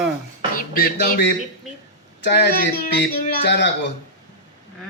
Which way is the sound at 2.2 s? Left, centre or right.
Left.